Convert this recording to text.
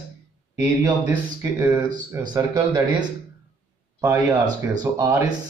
Area of this circle, that is pi r square. So r is